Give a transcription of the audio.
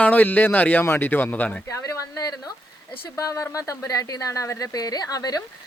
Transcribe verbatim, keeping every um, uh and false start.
ആണോ ഇല്ലേ എന്ന് അറിയാൻ വേണ്ടിയിട്ട് വന്നതാണ്. അവര് വന്നായിരുന്നു. ശുഭ വർമ്മ തമ്പുരാട്ടി എന്നാണ് അവരുടെ പേര്. അവരും.